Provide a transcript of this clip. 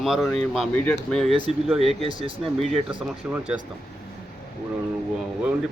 ఎంఆర్ఓని మా మీడియేటర్, మేము ఏసీబీలో ఏ కేసు చేసినా మీడియేటర్ సమక్షంలో చేస్తాం. ఓన్లీ.